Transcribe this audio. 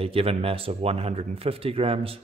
A given mass of 150 grams.